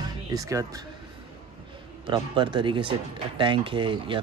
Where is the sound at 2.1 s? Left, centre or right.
Centre.